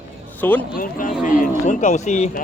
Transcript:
0 094 094